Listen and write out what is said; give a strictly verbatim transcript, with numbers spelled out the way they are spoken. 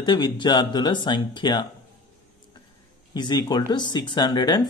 విద్యార్థుల సంఖ్య is equal to six hundred and.